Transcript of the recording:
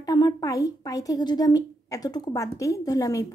আমার পাই, পাই থেকে যদি আমি এতটুকু বাদ দিই তাহলে আমি এই